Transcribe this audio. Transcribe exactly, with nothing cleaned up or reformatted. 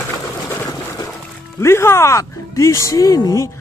Lihat, di sini.